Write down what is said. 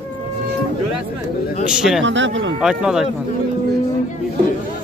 Kichkina. Aytmadi, aytmadi.